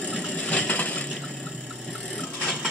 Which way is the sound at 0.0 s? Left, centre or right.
Left.